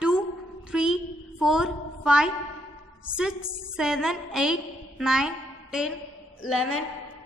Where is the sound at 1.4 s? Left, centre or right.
Centre.